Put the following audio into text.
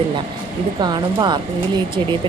ഇത് കാണുമ്പോൾ ആർക്കെങ്കിലും ഈ ചെടിയെ.